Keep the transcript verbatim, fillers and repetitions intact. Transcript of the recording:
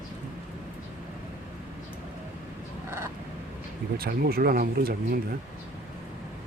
이걸 잘 먹어줄라나? 물은 잘 먹는데.